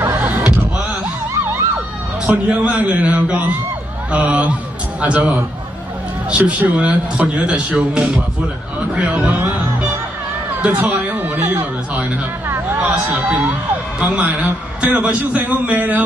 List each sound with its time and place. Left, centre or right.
2.2 s speech: right
10.6 s chatter: right
12.8 s speech: right